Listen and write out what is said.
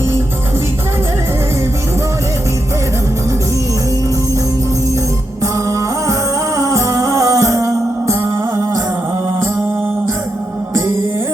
വിഘ്നങ്ങൾ വിധി പോലെ തീർക്കണം മുമ്പിൽ.